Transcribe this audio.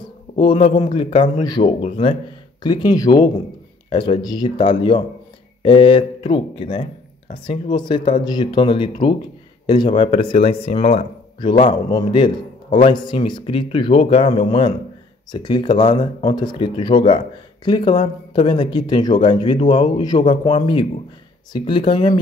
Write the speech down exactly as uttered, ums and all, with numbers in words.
Ou nós vamos clicar nos jogos, né? Clica em jogo, aí você vai digitar ali, ó, é truque, né? Assim que você tá digitando ali truque, ele já vai aparecer lá em cima lá. Viu lá o nome dele? Ó lá em cima escrito jogar, meu mano. Você clica lá, né? Onde tá escrito jogar. Clica lá, tá vendo aqui tem jogar individual e jogar com amigo. Se clicar em amigo,